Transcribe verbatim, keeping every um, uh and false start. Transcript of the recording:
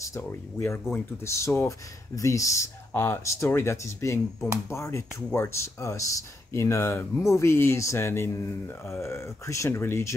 Story. We are going to dissolve this uh, story that is being bombarded towards us in uh, movies and in uh, Christian religion.